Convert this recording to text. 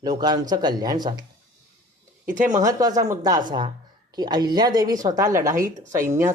लोकांचं कल्याण साधलं. इथे महत्त्वाचा मुद्दा असा की अहिल्यादेवी स्वतः लढाईत सैन्याचं.